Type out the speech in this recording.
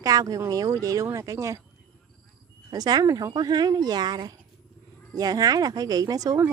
Cao nghịu nghịu vậy luôn nè cả nhà. Hồi sáng mình không có hái, nó già rồi. Giờ hái là phải gị nó xuống.